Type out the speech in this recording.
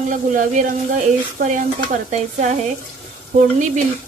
चांगला गुलाबी रंग येईपर्यंत परतायचा आहे. फोडणी बिलकुल.